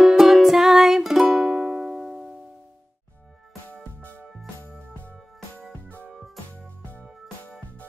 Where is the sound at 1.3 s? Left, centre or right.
Centre.